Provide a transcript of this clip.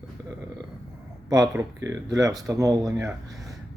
Патрубки для встановлення.